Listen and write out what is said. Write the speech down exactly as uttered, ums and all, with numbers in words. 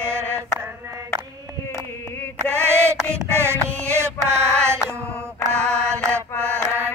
रसन जी, चाहे कितनी पालूं काल।